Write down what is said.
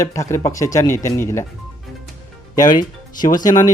ठाकरे पक्षाच्या नेत्यांनी दिल्या. यावेळी शिवसेना.